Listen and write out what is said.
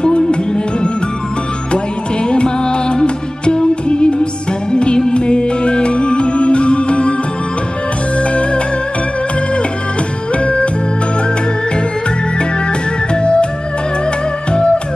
伴娘，為這晚將添上艷美。